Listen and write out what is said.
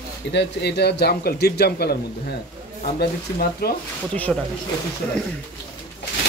এটা জাম colour, deep জাম colour মধ্যে। হ্যাঁ, আমরা দিচ্ছি মাত্র 2500 টাকা। 2500 টাকা।